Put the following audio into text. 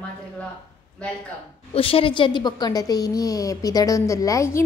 ಮಾತ್ರೆಗಳ welcome. ಹುಷಾರಿಜ್ಜಂದಿ ಬೊಕ್ಕೊಂಡತೆ ಇನಿ ಪಿದಡೊಂದುಲ್ಲ.